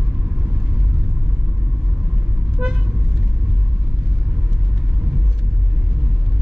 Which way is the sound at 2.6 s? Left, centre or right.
Right.